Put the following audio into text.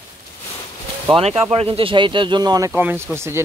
তো অনেক আপুরা কিন্তু শাড়িটার জন্য অনেক কমেন্টস করছে যে।